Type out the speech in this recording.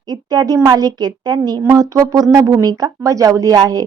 इत्यादी मालिकेत त्यांनी महत्त्वपूर्ण भूमिका बजावली आहे.